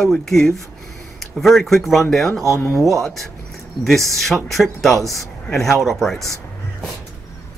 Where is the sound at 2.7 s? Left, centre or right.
Right.